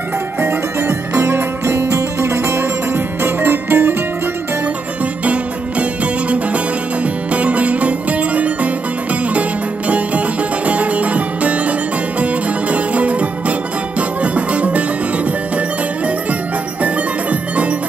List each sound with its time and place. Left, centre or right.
0.4 s music: right
1.9 s music: right
5.2 s music: right
7.3 s music: right
9.8 s music: right
16.8 s music: right